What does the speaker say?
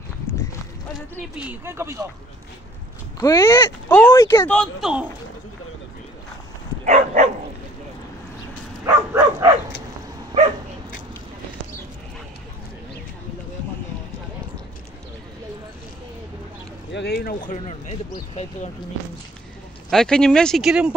Pasa, Tripi, ven conmigo. ¿Qué? ¡Uy, qué tonto! Mira que hay un agujero enorme, ¿eh? Te puedes caer todo un. Ay, coño, mira si quiere un